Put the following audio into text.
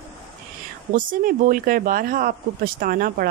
गुस्से में बोलकर बारहा आपको पछताना पड़ा।